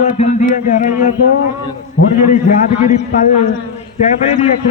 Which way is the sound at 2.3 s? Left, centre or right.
Left.